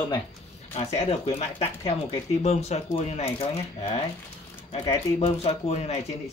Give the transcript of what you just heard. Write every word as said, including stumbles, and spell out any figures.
Này à, sẽ được khuyến mại tặng theo một cái ti bơm soi cua như này các bác nhé. Đấy, à, cái ti bơm soi cua như này trên thị